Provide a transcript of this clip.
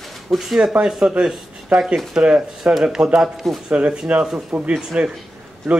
Uczciwe państwo to jest takie, które w sferze podatków, w sferze finansów publicznych